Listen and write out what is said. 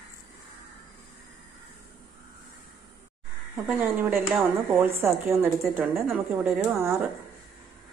അപ്പോൾ ഞാനിവിടെ എല്ലാം ഒന്ന് ബോൾസാക്കി ഒന്ന് എടുത്തിട്ടുണ്ട്. നമുക്കിവിടെ ഒരു 6